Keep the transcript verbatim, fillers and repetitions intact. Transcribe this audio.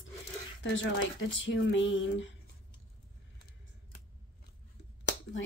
Those are like the two main like